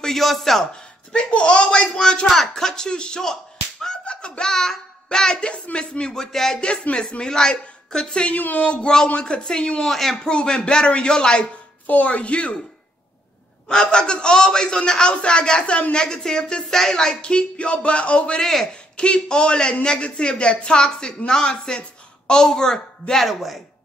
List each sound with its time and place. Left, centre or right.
0.0 s speech: centre
1.1 s a man's voice: centre
8.3 s a woman's voice: left
8.9 s a man's voice: centre
9.8 s speech: centre
10.1 s a man's voice: centre
11.9 s a woman's voice: left
13.7 s a man's voice: centre
18.4 s a man's voice: centre
18.9 s a woman's voice: left
23.2 s speech: centre